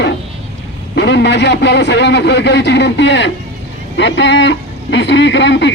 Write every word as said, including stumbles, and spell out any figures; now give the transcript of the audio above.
म्हणून माझी आपल्याला सगळ्यांना कळकळीची विनंती आहे, आता दुसरी क्रांती.